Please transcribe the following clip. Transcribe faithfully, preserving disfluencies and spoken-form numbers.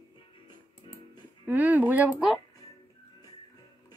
음, 모자 벗고.